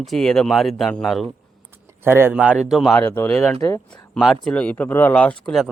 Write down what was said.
నుంచి ఏదో మారిద్ది అంటున్నారు. సరే, అది మారిద్దో మారిద్దో, లేదంటే మార్చిలో, ఫిబ్రవరి లాస్ట్కు లేదా.